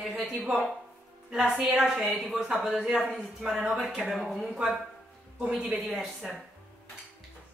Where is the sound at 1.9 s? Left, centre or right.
Centre.